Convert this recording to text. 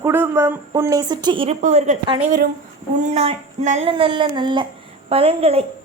குடும்பம், உன்னை சுற்றி இருப்பவர்கள் அனைவரும் உன்னால் நல்ல நல்ல நல்ல பலன்களை.